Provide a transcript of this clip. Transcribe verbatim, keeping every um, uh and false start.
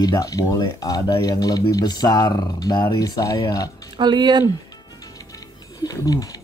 Tidak boleh ada yang lebih besar dari saya. Alien. Aduh.